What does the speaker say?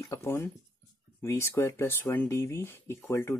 Upon v square plus 1 dv equal to.